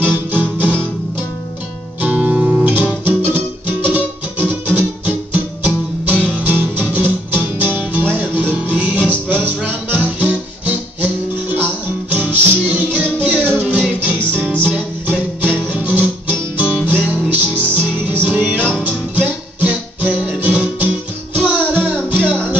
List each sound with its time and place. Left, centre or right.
0.0 s guitar: right
2.0 s music: right
2.5 s guitar: right
3.1 s music: right